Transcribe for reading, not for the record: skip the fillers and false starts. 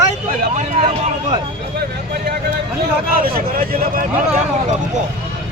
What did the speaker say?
વેપારી.